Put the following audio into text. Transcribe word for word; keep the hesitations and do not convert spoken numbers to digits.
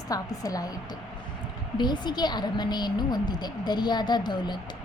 ಸ್ಥಾಪಿಸಲಾಯಿತು. ಬೇಸಿಗೆ ಅರಮನೆಯನ್ನು ಹೊಂದಿದೆ. ದರಿಯಾದ ದೌಲತ್.